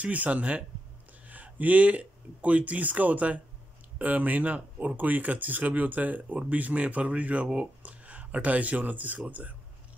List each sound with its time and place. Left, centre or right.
0.0 s speech: right